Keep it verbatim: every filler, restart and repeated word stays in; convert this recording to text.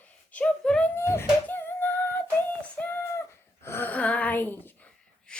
Щоб раніше дізнатися. Ай.